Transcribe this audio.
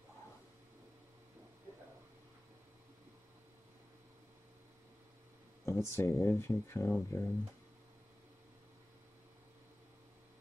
Let's see if you Kyle Jeremy.